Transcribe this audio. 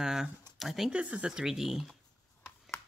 I think this is a 3D.